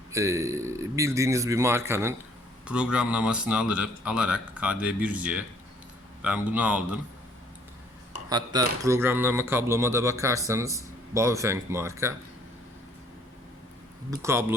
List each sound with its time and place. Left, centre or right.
0.1 s a man's voice: centre
8.1 s speech: centre
14.1 s speech: centre